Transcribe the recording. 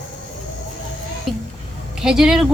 খেজুরের।